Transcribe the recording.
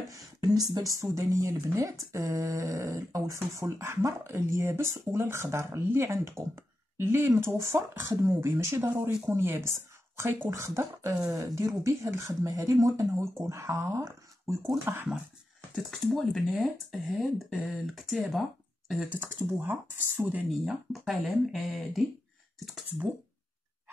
بالنسبة للسودانيه البنات او الفلفل الأحمر اليابس ولا الخضر اللي عندكم اللي متوفر خدموا به، ماشي ضروري يكون يابس، واخا يكون خضر ديروا به هاد الخدمة هذه. المهم انه يكون حار ويكون أحمر. تتكتبوا البنات هاد الكتابة، تتكتبوها في السودانية بقلم عادي، تتكتبوا.